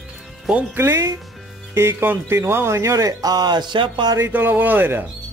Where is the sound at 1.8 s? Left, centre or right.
Right.